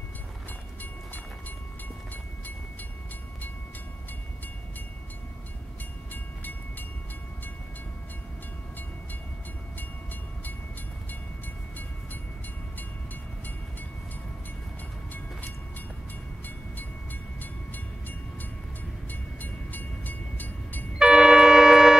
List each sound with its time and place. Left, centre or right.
16.4 s train: left
19.0 s train: left
21.0 s a sound: centre